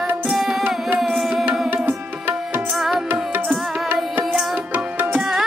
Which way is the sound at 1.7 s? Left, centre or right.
Right.